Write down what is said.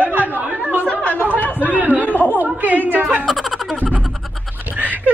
唔好，好驚啊！